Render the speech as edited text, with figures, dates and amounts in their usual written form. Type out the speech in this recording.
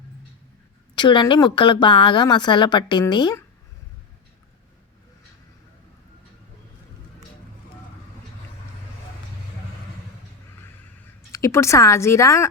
చూడండి, ముక్కలకు బాగా మసాలా పట్టింది. ఇప్పుడు సాజీరా,